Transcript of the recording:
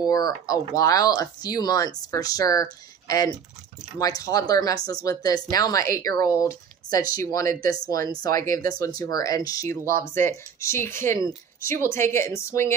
For a while, a few months for sure. And my toddler messes with this. Now my 8-year-old said she wanted this one, so I gave this one to her and she loves it. She will take it and swing it.